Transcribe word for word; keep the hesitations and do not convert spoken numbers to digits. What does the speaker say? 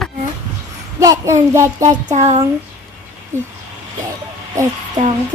เจ็ดหนึ่งเจ็ดเจ็ดสอง เจ็ดเจ็ดสอง